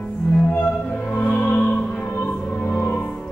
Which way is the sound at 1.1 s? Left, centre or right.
Left.